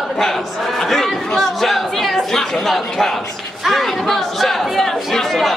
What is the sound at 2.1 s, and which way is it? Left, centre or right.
A man's voice, centre.